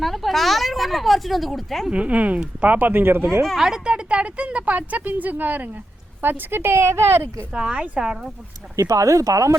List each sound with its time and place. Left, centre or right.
0.0 s speech: centre
1.9 s a woman's voice: right
2.7 s speech: right
3.4 s a woman's voice: centre; by 7.4 s right
7.5 s speech: centre
8.7 s speech: right